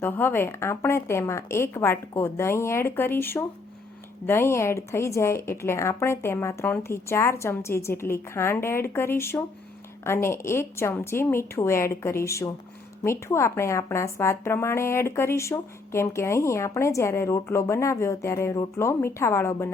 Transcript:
તો હવે આપણે તેમાં એક વાટકો દહીં એડ કરીશું. દહીં એડ થઈ જાય એટલે આપણે તેમાં 3થી 4 ચમચી જેટલી ખાંડ એડ કરીશું અને 1 ચમચી મીઠું એડ કરીશું. મીઠું આપણે આપણા સ્વાદ પ્રમાણે એડ કરીશું, કેમ કે અહીં આપણે જ્યારે રોટલો બનાવ્યો ત્યારે રોટલો મીઠાવાળો બનાવ્યો.